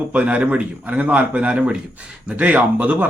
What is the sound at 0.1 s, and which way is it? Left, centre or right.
Speech, right.